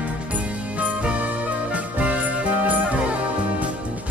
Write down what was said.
(no speech)